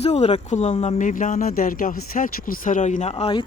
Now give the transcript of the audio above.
Müze olarak kullanılan Mevlana Dergahı Selçuklu Sarayı'na ait.